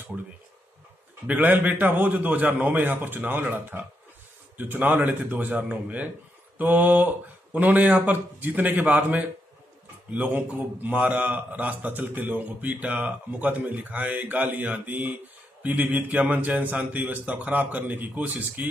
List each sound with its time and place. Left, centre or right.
1.2 s a man's voice: right
10.2 s a man's voice: right